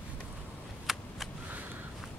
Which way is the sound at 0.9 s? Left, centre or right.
Centre.